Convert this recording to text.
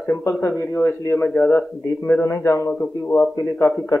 Simple सा video है, इसलिए मैं ज़्यादा डीप में तो नहीं जाऊंगा क्योंकि वो आपके लिए काफ़ी कठिन।